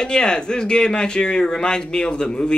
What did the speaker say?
And yeah, this game actually reminds me of the movie.